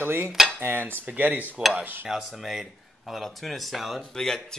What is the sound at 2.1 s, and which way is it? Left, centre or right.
A man's voice, centre.